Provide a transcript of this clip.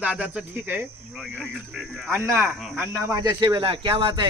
दादाचं ठीक आहे. अण्णा, अण्णा माझ्या सेवेला, क्या बात आहे.